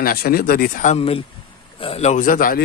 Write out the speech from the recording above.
عشان يقدر يتحمل لو زاد عليه.